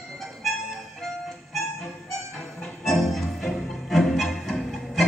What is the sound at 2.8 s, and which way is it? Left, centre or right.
Music, centre.